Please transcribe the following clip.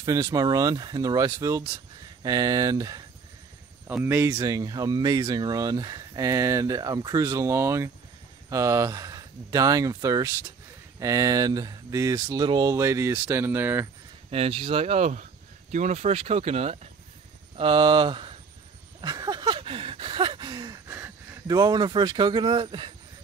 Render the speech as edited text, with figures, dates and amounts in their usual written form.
Finished my run in the rice fields, and amazing, amazing run. And I'm cruising along, dying of thirst, and this little old lady is standing there, and she's like, "Oh, do you want a fresh coconut?" Do I want a fresh coconut?